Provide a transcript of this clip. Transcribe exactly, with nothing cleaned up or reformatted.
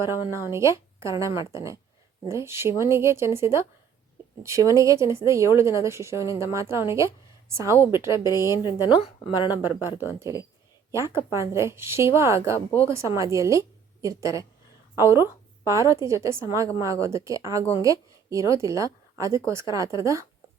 ವರವನ್ನು ಅವನಿಗೆ ಕರುಣೆ ಮಾಡ್ತಾನೆ. ಅಂದರೆ ಶಿವನಿಗೆ ಜನಿಸಿದ ಶಿವನಿಗೆ ಜನಿಸಿದ ಏಳು ದಿನದ ಶಿಶುವಿನಿಂದ ಮಾತ್ರ ಅವನಿಗೆ ಸಾವು ಬಿಟ್ಟರೆ ಬೇರೆ ಏನರಿಂದನೂ ಮರಣ ಬರಬಾರ್ದು ಅಂಥೇಳಿ. ಯಾಕಪ್ಪ ಅಂದರೆ ಶಿವ ಆಗ ಭೋಗ ಸಮಾಧಿಯಲ್ಲಿ ಇರ್ತಾರೆ. ಅವರು ಪಾರ್ವತಿ ಜೊತೆ ಸಮಾಗಮ ಆಗೋದಕ್ಕೆ ಆಗೋಂಗೆ ಇರೋದಿಲ್ಲ. ಅದಕ್ಕೋಸ್ಕರ ಆ ಥರದ.